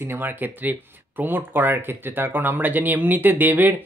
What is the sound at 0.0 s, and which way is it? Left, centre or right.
Speech, right.